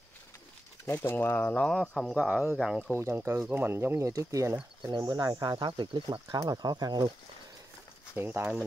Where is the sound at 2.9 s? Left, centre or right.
Right.